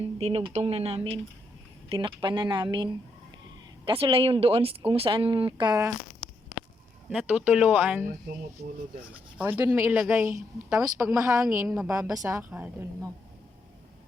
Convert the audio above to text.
Dinugtong na namin. Tinakpan na namin. Kaso lang yung doon kung saan ka natutuluan. Tumutulo dyan. O, doon mo ilagay. Tapos pag mahangin, mababasa ka. Doon mo.